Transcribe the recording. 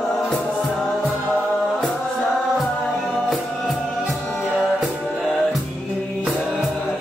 Ya Ilahi.